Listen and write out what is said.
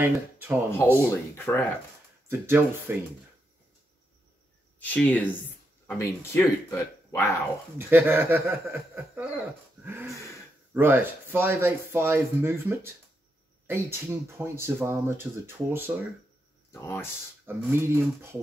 Tons. Holy crap. The Delphine. She is, I mean, cute, but wow. Right, 585 movement, 18 points of armor to the torso. Nice. A medium